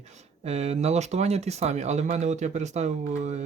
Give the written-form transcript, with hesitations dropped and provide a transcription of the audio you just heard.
Налаштування ті самі, але в мене от я переставив.